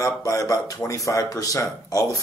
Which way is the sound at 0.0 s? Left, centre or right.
Left.